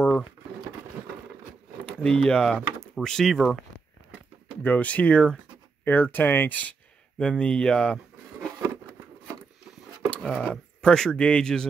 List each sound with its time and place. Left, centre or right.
2.0 s speech: centre
4.6 s speech: left
5.9 s speech: left
7.2 s speech: centre
10.0 s a sound: centre
10.4 s speech: centre